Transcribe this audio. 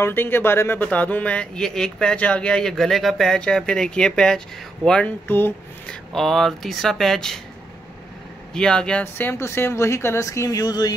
Counting के बारे में बता दूं मैं, ये एक पैच आ गया, ये गले का पैच है, फिर एक ये पैच 1 2 और तीसरा पैच ये आ गया। Same to same वही colour scheme use हुई।